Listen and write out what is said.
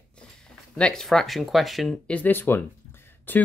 Next fraction question is this one. 2